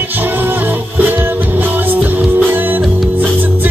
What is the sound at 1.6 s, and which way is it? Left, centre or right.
Music, right.